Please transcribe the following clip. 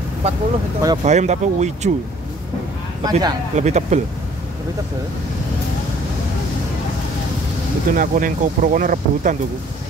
40 itu. Kayak bayam tapi wiju. Lebih tebel. Lebih tebel. Itu nek aku ning Kopro kono rebutan tuku.